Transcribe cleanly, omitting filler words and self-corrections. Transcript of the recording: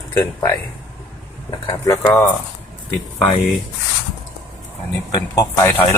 เกินไป นะครับ แล้วก็ติดไฟ อันนี้เป็นพวกไฟถอย